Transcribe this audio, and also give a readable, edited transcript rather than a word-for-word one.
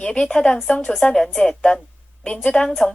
예비타당성 조사 면제했던 민주당.